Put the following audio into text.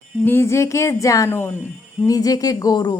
নিজেকে জানুন, নিজেকে গড়ুন।